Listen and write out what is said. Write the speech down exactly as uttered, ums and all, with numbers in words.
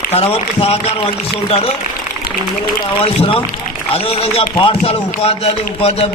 తన వంతు సహకారం అందిస్తూ ఉంటాడు. మిమ్మల్ని కూడా ఆహ్వానిస్తున్నాం. అదేవిధంగా పాఠశాల ఉపాధ్యాయులు, ఉపాధ్యాయ.